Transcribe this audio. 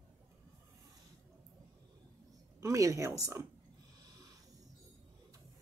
Let me inhale some.